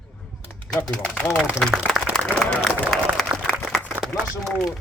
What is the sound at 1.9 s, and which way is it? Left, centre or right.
Speech, centre.